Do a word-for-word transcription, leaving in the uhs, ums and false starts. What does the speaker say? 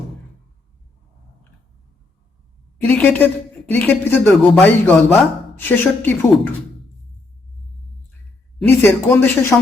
ক্রিকেটের ক্রিকেট পিচের দৈর্ঘ্য বাইশ গজ বা ছেষট্টি ফুট। নিচের কোন দেশের?